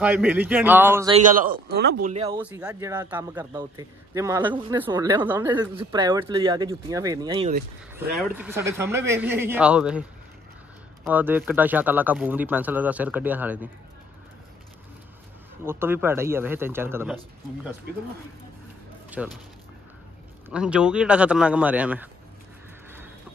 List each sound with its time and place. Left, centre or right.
0.0 s speech: centre
1.1 s speech: right
2.4 s speech: centre
11.1 s speech: centre
15.6 s speech: centre
19.0 s speech: centre
20.4 s a man's voice: centre